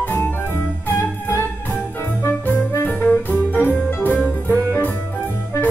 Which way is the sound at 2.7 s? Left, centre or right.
Left.